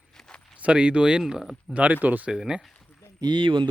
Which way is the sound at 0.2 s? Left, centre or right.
Centre.